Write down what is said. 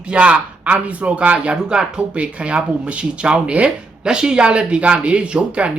ပြအာနီစလော့ကရာထူးကထုတ်ပယ်ခံရဖို့မရှိကြောင်းနဲ့လက်ရှိရလဒ်တွေကနေရုန်းကန်။